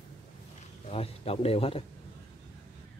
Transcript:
Rồi trộn đều hết rồi.